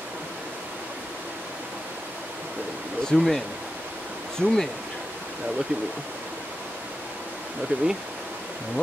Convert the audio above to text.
Zoom in. Zoom in. Now look at me. Look at me.